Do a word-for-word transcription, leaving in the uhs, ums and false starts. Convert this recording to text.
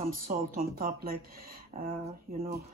Some salt on top, like uh, you know.